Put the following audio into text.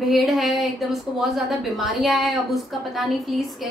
भेड़ है एकदम उसको बहुत ज्यादा बीमारियां हैं, अब उसका पता नहीं फ्लीस।